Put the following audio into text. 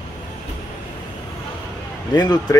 Lindo